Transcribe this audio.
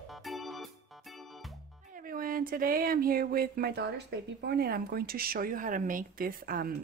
Hi everyone, today I'm here with my daughter's Babyborn and I'm going to show you how to make this